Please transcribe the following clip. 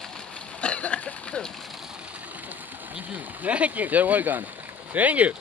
Thank you. Thank you. You're welcome. Thank you.